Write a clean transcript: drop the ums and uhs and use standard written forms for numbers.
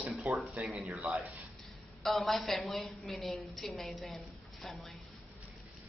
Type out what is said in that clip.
Important thing in your life? My family, meaning teammates and family.